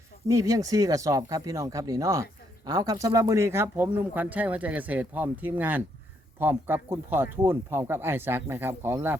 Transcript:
มีเพียง4กระสอบครับพี่น้องครับนี่เนาะเอาครับสำหรับมื้อนี้ครับผมหนุ่มขวัญชัยหัวใจเกษตรพร้อมทีมงาน พร้อมกับคุณพ่อทูนพร้อมกับไอ้ายศักดิ์นะครับขอลา